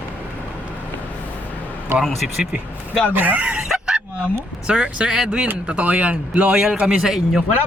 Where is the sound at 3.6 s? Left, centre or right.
Centre.